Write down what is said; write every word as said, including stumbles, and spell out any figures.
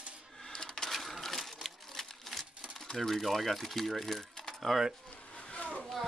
There we go. I got the key right here. All right.